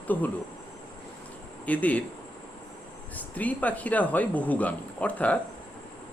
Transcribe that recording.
হলো এদের স্ত্রী পাখিরা হয় বহুগামী, অর্থাৎ।